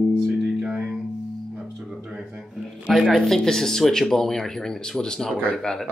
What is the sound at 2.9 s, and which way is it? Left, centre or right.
Speech, centre.